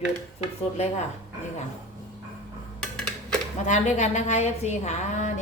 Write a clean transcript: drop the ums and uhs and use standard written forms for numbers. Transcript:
หยุดสุดๆเลยค่ะ นี่ค่ะ มาทานด้วยกันนะคะ FC ค่ะ.